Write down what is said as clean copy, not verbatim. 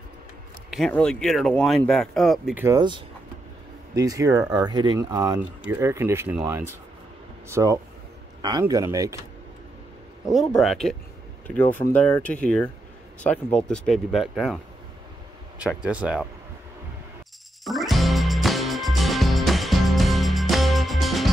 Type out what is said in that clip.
Can't really get her to line back up because these here are hitting on your air conditioning lines. So I'm gonna make a little bracket to go from there to here so I can bolt this baby back down. Check this out.